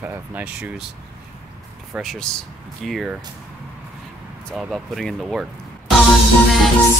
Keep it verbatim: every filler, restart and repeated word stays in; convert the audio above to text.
Have nice shoes, the freshest gear. It's all about putting in the work. Automatic.